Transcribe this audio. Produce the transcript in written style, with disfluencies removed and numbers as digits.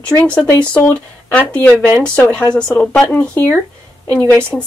Drinks that they sold at the event. So it has this little button here, and you guys can